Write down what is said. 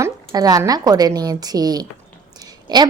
রান্না করে নিয়েছি।